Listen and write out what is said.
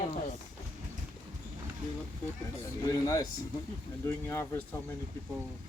Really nice. And during harvest, how many people?